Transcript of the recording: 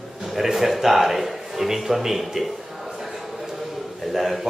Refertare eventualmente.